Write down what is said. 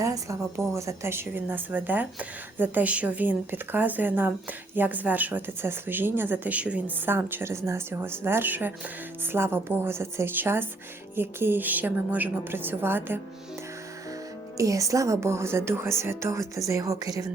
Слава Богу за те, що Він нас веде, за те, що Він підказує нам, як звершувати це служіння, за те, що Він сам через нас його звершує. Слава Богу за цей час, який ще ми можемо працювати. І слава Богу за Духа Святого та за Його керівництво.